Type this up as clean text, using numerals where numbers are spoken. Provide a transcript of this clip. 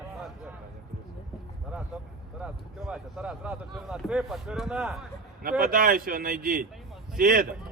Тарас, Тарас, відкривайся, Тарас, зразу ширина, ципа, ширина. Нападающего найдіть. Сіда.